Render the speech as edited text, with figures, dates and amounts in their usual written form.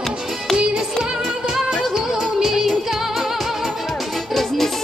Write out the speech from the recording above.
Плине слава гомінка. Рознесе.